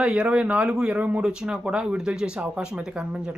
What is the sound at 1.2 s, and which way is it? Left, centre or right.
Speech, centre.